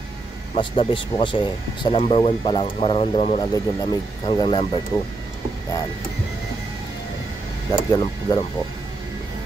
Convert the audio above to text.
Mas the best po kasi sa number 1 pa lang, mararamdaman mo na agad yung lamig hanggang number 2. Yan. That ganun po.